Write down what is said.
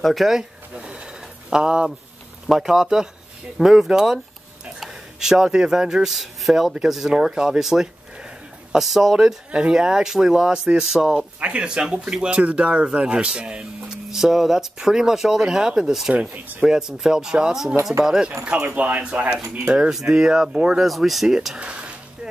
Okay. My Kopta moved on. Shot at the Avengers. Failed because he's an orc, obviously. Assaulted, and he actually lost the assault. I can assemble pretty well. To the Dire Avengers. So that's pretty much all that happened this turn. We had some failed shots, and that's about it. I'm colorblind, so I have to. There's the board as we see it.